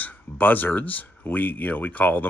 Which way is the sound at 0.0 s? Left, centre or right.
Left.